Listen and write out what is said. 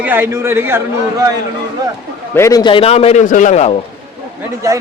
500 இருக்கு, 600 ரூபா, 700 ரூபா. Made in China, made in ஸ்ரீலங்காவோ?